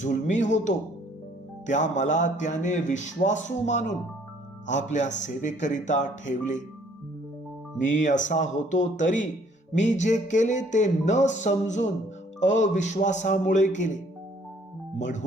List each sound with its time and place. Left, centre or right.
0.0 s speech: left
7.9 s speech: left